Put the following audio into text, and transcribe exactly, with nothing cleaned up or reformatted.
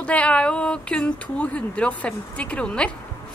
Og det er jo kun to hundre og femti kroner.